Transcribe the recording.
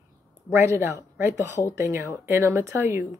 Write it out. Write the whole thing out. And I'm going to tell you,